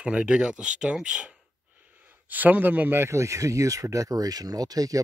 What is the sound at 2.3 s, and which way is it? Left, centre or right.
Speech, right.